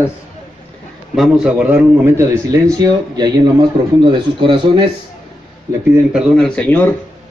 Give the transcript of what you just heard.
Vamos a guardar un momento de silencio y ahí en lo más profundo de sus corazones le piden perdón al Señor.